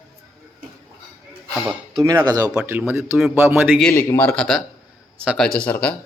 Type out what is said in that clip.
हा बा, तुम्ही नका जाऊ पाटील मध्ये. तुम्ही मध्ये गेले की मार खाता सकाळच्या सारखा.